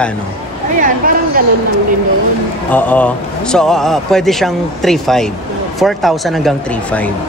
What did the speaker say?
Ano? Ayan, parang ganun lang din doon. Oo. So, pwede siyang 3.5. 4,000 hanggang 3.5.